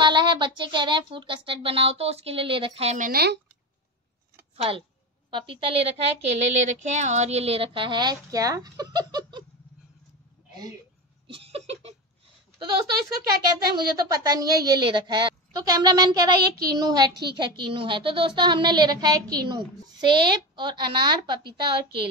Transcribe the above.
वाला है, बच्चे कह रहे हैं फ्रूट कस्टर्ड बनाओ, तो उसके लिए ले रखा है मैंने फल, पपीता ले रखा है, केले ले रखे हैं और ये ले रखा है क्या तो दोस्तों इसको क्या कहते हैं मुझे तो पता नहीं है, ये ले रखा है। तो कैमरामैन कह रहा है ये कीनू है, ठीक है कीनू है। तो दोस्तों हमने ले रखा है कीनू, सेब और अनार, पपीता और केले।